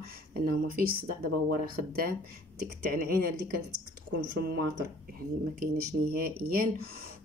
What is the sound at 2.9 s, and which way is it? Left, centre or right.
Speech, right.